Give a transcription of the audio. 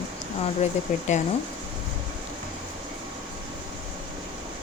Order అయితే పెట్టాను.